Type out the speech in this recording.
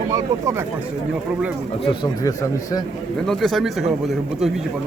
Albo tom jak pan chce, nie ma problemu. A co są dwie samice? Będą dwie samice chyba, bo to widzi pan.